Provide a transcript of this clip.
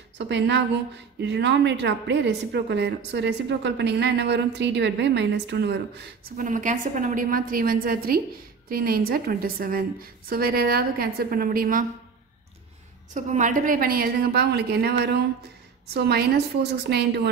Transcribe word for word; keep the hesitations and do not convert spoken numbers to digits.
So இப்போ என்ன ஆகும்? டினாமினேட்டர் அப்படியே ரெசிப்ரோக்கல் ஆயிரும். ஸோ ரெசிப்ரோக்கல் பண்ணிங்கன்னா என்ன வரும்? Three divide by minus டூன்னு வரும். ஸோ இப்போ நம்ம கேன்சல் பண்ண முடியுமா? Three ones are three, three nines are twenty seven. So வேறு ஏதாவது கேன்சல் பண்ண முடியுமா? ஸோ இப்போ மல்டிப்ளை பண்ணி எழுதுங்கப்பா, உங்களுக்கு என்ன வரும்? So minus four six nine two.